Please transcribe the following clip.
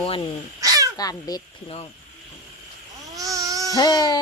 วนการเบ็ดพี่น้อง เฮ้